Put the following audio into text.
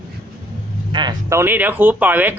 ตรงนี้เดี๋ยวครูปล่อยไว้